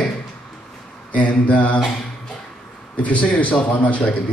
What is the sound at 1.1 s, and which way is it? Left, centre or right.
Speech, left.